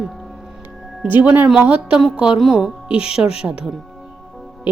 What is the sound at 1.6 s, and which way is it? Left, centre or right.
Speech, right.